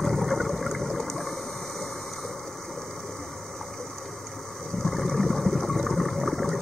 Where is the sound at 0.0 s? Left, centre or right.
Centre.